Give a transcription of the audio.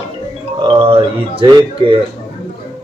ಈ ಜಯಕ್ಕೆ.